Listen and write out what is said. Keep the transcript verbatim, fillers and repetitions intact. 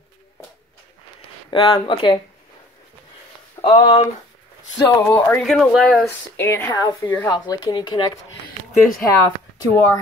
Um, okay. Um, so, are you gonna let us in half of your house? Like, can you connect this half to our